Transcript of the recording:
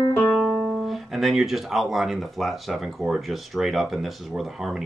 And then you're just outlining the flat 7 chord just straight up, and this is where the harmony